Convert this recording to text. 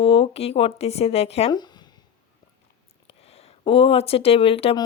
ও কি করতেছে দেখেন, ও হচ্ছে টেবিলটা।